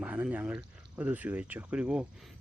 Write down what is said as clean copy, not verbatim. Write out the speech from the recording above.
많은 양을 얻을 수가 있죠. 그리고